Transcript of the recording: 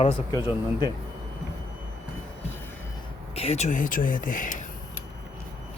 알아서 껴줬는데 개조해줘야 돼.